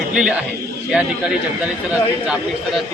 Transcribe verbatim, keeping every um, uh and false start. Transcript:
भेटलेली आहे. या ठिकाणी जगदाळे सर असतील, जामनिक सर असतील.